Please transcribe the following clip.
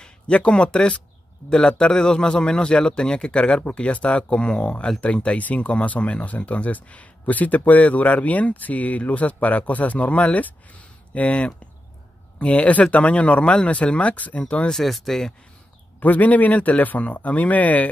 Ya como 3 de la tarde, 2 más o menos, ya lo tenía que cargar porque ya estaba como al 35 más o menos. Entonces, pues sí te puede durar bien si lo usas para cosas normales. Es el tamaño normal, no es el max. Entonces, pues viene bien el teléfono. A mí me